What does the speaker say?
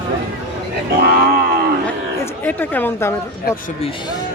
ভাই, এই যে এটা কেমন দামের? 120।